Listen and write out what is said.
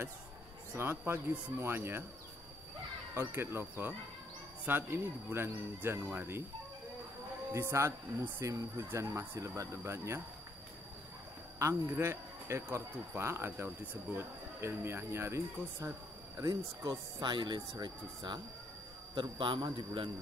Selamat pagi semuanya, Orchid Lover. Saat ini di bulan Januari, di saat musim hujan masih lebat-lebatnya, anggrek ekor tupa atau disebut ilmiahnya Rhynchostylis retusa, terutama di bulan